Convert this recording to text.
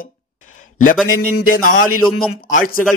ലെബനനിന്റെ നാലിലൊന്നും ആഴ്ചകൾ.